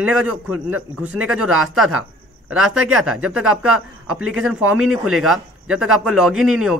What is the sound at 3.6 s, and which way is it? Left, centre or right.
Speech, right.